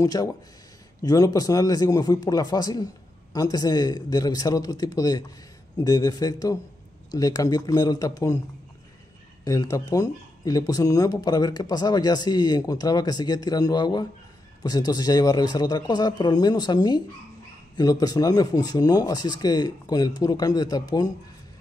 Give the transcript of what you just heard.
Mucha agua. Yo en lo personal les digo, me fui por la fácil. Antes de revisar otro tipo de defecto, le cambié primero el tapón y le puse uno nuevo para ver qué pasaba. Ya si encontraba que seguía tirando agua, pues entonces ya iba a revisar otra cosa, pero al menos a mí, en lo personal, me funcionó. Así es que con el puro cambio de tapón.